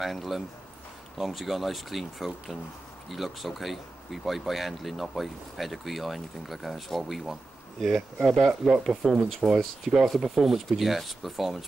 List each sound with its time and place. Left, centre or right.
0.0 s speech: centre